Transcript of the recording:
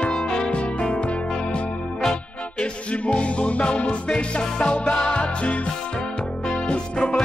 Este mundo não nos deixa saudades. Os problemas.